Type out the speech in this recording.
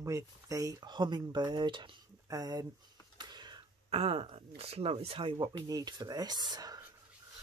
With the hummingbird, and let me tell you what we need for this.